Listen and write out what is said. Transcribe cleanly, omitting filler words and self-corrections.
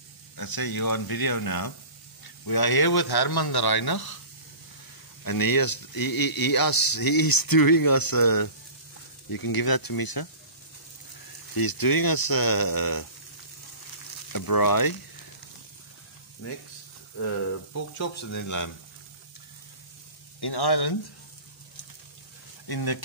I say you're on video now. We are here with Herman Reinach, and he is doing us a. You can give that to me, sir. He's doing us a braai. Next, pork chops and then lamb. In Ireland, in the